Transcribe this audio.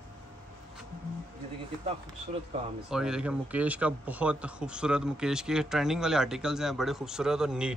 ये देखिए कितना खूबसूरत काम है। और ये देखिए मुकेश का बहुत खूबसूरत, मुकेश के ट्रेंडिंग वाले आर्टिकल्स हैं, बड़े खूबसूरत और नीट।